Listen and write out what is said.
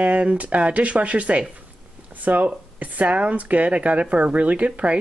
And dishwasher safe. So it sounds good. I got it for a really good price.